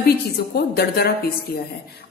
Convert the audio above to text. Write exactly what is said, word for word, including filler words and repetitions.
सभी चीजों को दरदरा पीस लिया है।